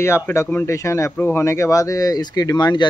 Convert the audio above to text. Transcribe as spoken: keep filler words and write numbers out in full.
ये आपके documentation approve होने के बाद इसकी डिमांड।